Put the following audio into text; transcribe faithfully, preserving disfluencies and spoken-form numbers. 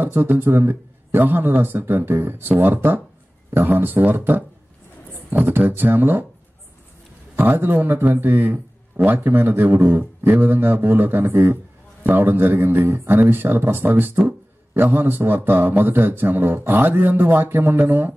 చూద్దాం చూడండి. యోహాను రాసినటువంటి సువార్త, యోహాను సువార్త మొదటి అధ్యాయంలో ఆదిలో ఉన్నటువంటి వాక్యమైన దేవుడు ఏ విధంగా భూలోకానికి రావడం జరిగింది అనే విషయాలు ప్రస్తావిస్తూ యోహాను సువార్త మొదటి అధ్యాయంలో ఆది యందు వాక్యం ఉండెను.